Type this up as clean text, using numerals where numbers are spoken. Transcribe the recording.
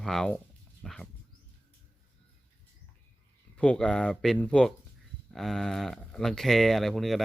พร้าวนะครับ พวกเป็นพวก รังแคอะไรพวกนี้ก็ได้